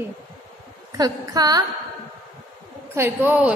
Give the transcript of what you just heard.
खखा खरगोश।